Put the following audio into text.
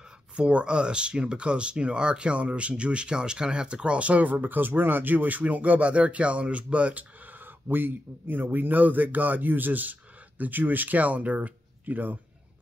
for us, you know, because, you know, our calendars and Jewish calendars kind of have to cross over because we're not Jewish. We don't go by their calendars, but we, you know, we know that God uses the Jewish calendar, you know,